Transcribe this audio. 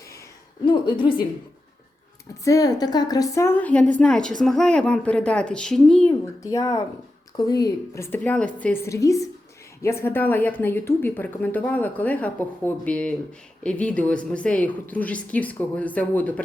Ну, друзі, це така краса, я не знаю, чи змогла я вам передати, чи ні. От я, коли роздивлялась цей сервіз, я згадала, як на Ютубі порекомендувала колега по хобі відео з музею Хутружиськівського заводу.